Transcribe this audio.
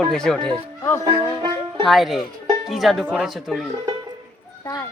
ভেসে ওঠে। হায় রে, কি জাদু করেছো তুমি! তাই।